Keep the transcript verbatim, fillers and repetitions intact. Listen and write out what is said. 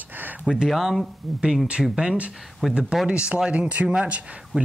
With the arm being too bent, with the body sliding too much, we